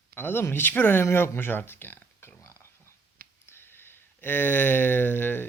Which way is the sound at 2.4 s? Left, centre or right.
Left.